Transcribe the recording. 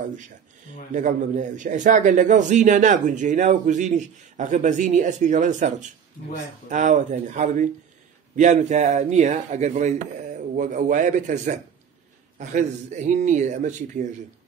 ئەویشە لەگەڵ مەبنای ئەویشە. ئێستا ئەگەر لەگەڵ زینە ناگونجێ، ناوەکو زینیش ئەخە بە زینی ئەسپی ژەڵێن سەرج ئاوەتانی حاڵبی بیان تا نییە. ئەگەر بڵێ وەک ئەو وایە بێتە زەب، ئەخە هین نییە. ئەمە چی پێژن؟